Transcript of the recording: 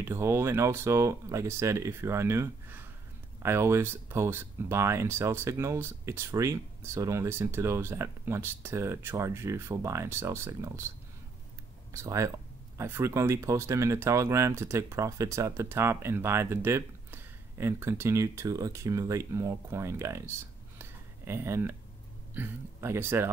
To hold. And also, like I said, if you are new, I always post buy and sell signals. It's free, so don't listen to those that wants to charge you for buy and sell signals. So I frequently post them in the Telegram to take profits at the top and buy the dip and continue to accumulate more coin, guys. And like I said,